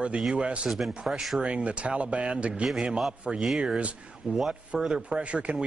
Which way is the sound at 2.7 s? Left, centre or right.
Right.